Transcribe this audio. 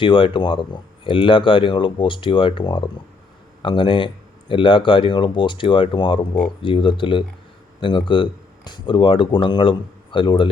പോസിറ്റീവായിട്ട് മാറുന്നു. എല്ലാ കാര്യങ്ങളും പോസിറ്റീവായിട്ട് മാറുന്നു. അങ്ങനെ എല്ലാ കാര്യങ്ങളും പോസിറ്റീവായിട്ട് മാറുമ്പോൾ ജീവിതത്തിൽ നിങ്ങൾക്ക് ഒരുപാട് ഗുണങ്ങളും അതിലൂടെ.